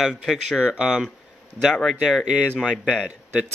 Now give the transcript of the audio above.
I have a picture, that right there is my bed.